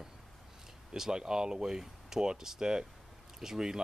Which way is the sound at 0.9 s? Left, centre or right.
Centre.